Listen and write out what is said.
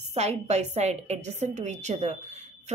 Side by side, adjacent to each other.